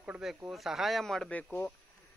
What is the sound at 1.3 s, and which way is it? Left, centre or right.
Speech, left.